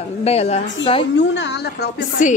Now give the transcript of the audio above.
Bella, sì, sai? Ognuna ha la propria. Sì.